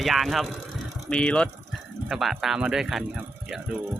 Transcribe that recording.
ยางครับ มีรถกระบะตามมาด้วยคันครับ เดี๋ยวดู